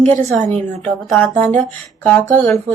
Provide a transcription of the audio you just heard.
ഭയങ്കര സാധനമായിരുന്നു കേട്ടോ. അപ്പോൾ താത്താന്റെ കാക്ക ഗൾഫ്.